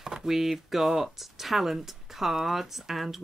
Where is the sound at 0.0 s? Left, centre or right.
Centre.